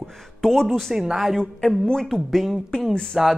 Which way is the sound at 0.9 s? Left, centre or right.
Centre.